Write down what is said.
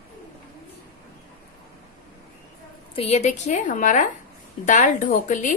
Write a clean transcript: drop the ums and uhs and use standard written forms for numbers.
तो ये देखिए हमारा दाल ढोकली।